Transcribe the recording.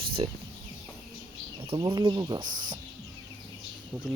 এত বড় লেবু গাছ। কিন্তু।